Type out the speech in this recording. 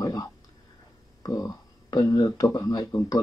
អស់ព្រោះប៉ុន្តែទុកថ្ងៃ7។